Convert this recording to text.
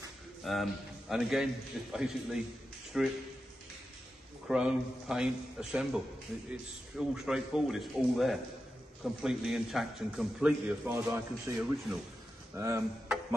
And again, it's basically strip, chrome, paint, assemble. It's all straightforward, it's all there, completely intact and completely, as far as I can see, original.